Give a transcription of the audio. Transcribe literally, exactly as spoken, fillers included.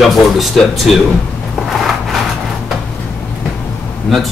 Jump over to step two. And that's